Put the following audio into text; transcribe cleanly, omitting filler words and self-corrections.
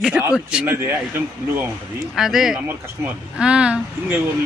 చిన్నదే, ఐటమ్ ఫుల్గా ఉంటది. అదే. నమ్మరు కస్టమర్లు. ఇంకా.